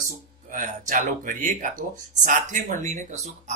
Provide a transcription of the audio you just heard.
કશું ચાલો કરીએ, કાં તો સાથે મળીને કશુંક.